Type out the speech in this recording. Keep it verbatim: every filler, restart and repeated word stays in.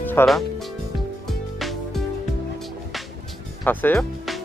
파랑? 봤어요?